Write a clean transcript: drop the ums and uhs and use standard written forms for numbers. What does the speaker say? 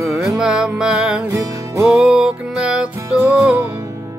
In my mind, you're walking out the door.